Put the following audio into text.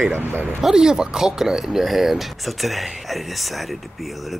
Wait a minute. How do you have a coconut in your hand? So today, I decided to be a little